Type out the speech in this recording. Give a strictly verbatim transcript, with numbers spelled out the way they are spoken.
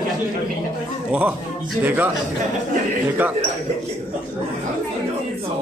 お、でかっ。でかっ。